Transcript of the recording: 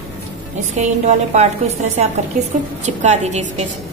इसके एंड वाले पार्ट को इस तरह से आप करके इसको चिपका दीजिए इस पे।